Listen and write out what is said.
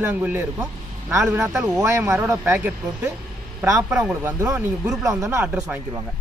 லாங்குவேஜ்லேயே இருக்கும். 4 வினாத்தாள் OMRோட பேக்கெட் போட்டு ப்ராப்பராக உங்களுக்கு வந்துடும். நீங்கள் குரூப்பில் வந்தோன்னா அட்ரஸ் வாங்கிக்கிடுவாங்க.